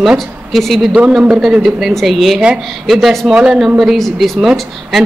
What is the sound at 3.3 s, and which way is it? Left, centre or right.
Speech, right.